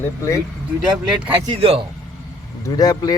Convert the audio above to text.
Plate দুইটা plate খাইছি তো। দুইটা প্লেট।